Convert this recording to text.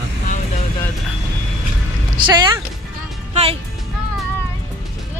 ಹೌದೌದೌದು. ಶ್ರೇಯಾ, ಹಾಯ್.